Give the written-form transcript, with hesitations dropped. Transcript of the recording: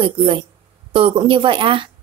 Cười cười. Tôi cũng như vậy à.